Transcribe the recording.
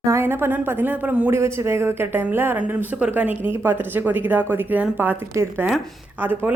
நான் என்ன பண்ணேன்னு பார்த்தீங்கன்னா, அது போல் மூடி வச்சு வேக வைக்கிற டைமில் 2 நிமிஷத்துக்கு ஒருக்கா நீக்கி நீக்கி பார்த்துருச்சு, கொதிக்குதா கொதிக்குதான்னு பார்த்துக்கிட்டே இருப்பேன். அது போல்.